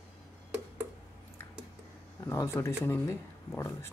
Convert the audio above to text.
And also designing the borderless.